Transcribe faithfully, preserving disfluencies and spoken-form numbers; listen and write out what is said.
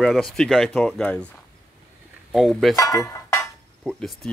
We just figure it out, guys, how best to put the steel.